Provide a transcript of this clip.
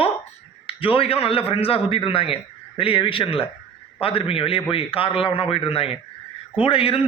ஜோவிகாவும் நல்ல ஃப்ரெண்ட்ஸாக சுற்றிட்டு இருந்தாங்க. வெளியே எவிக்ஷனில் பார்த்துருப்பீங்க, வெளியே போய் கார்லாம் ஒன்றா போயிட்டு இருந்தாங்க. கூட இருந்து.